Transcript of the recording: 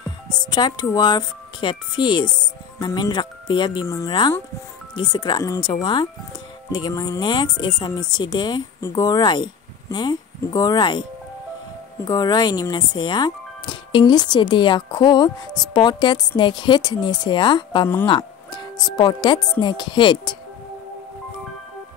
Striped wharf catfish. Namen rakbea bimingrang, gisik ra·ningjawa. Dakeming next, Assamese-chide gorai, ne? Gorai. Gorai inemna sea. English-chide iako spotted snakehead ine sea ba minga. Spotted snakehead.